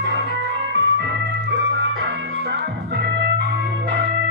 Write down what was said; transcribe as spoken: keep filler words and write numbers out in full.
(no speech)